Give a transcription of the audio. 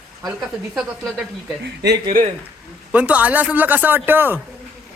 हलकासं दिसत असलं तर ठीक आहे. हे करेन. पण तू आला असेल, तुला कसा वाटतो?